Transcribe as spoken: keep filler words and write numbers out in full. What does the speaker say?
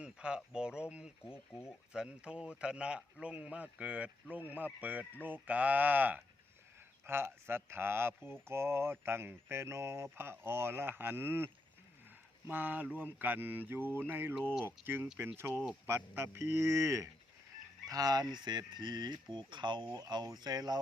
พระบรมกุกุสันโธทนะลงมาเกิดลงมาเปิดโลกา พระสัทธาผู้ก่อตั้งแต่นอพระอรหันต์ มารวมกันอยู่ในโลกจึงเป็นโชคปัตตภี ทานเศรษฐีปลูกเขาเอาใส่เหลา